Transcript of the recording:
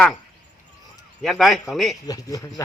าง ยัดไปฝั่งนี้